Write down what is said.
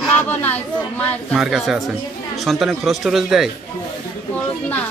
বাবা নাই তো, মায়ের। মায়ের কাছে আছেন। সন্তানের খরচ টরচ দেয়? খরচ না।